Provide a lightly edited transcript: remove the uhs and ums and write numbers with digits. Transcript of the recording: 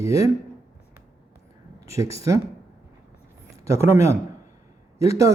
gx. 자, 그러면 일단.